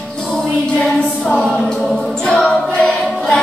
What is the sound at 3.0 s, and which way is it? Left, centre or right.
Music, centre.